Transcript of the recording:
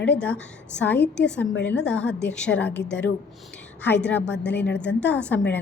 ನಡೆದ ಸಾಹಿತ್ಯ ಸಮ್ಮೇಳನದ ಅಧ್ಯಕ್ಷರಾಗಿದ್ದರು. ಹೈದರಾಬಾದ್ನಲ್ಲಿ ನಡೆದಂತಹ ಸಮ್ಮೇಳನ.